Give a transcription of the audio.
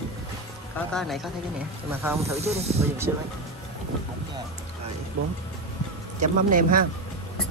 Có này có thấy cái này nhưng mà thôi ông thử trước đi, coi dừng xương ấy. Rồi X4. Chấm mắm nêm ha.